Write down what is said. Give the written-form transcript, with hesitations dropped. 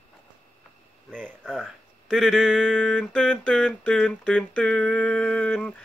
นี่ ตื่นตื่นตื่นตื่นตื่นตื่น